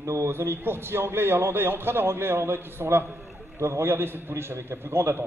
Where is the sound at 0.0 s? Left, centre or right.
Right.